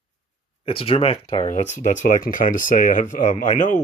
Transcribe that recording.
It's a Drew McIntyre. That's what I can kind of say. I know.